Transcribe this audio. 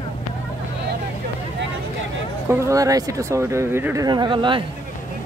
কক্সবাজার আইসি একটু ছবি টবি ভিডিও টিডিও না করলে হয়।